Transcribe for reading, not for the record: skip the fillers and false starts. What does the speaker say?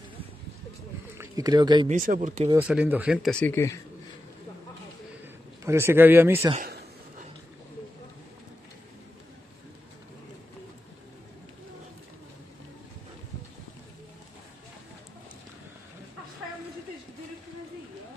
Y creo que hay misa porque veo saliendo gente, así que parece que había misa.